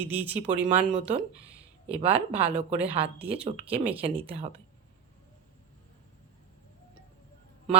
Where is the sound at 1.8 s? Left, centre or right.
Centre.